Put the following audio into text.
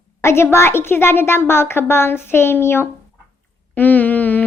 Acaba ikizler neden bal kabağını sevmiyor?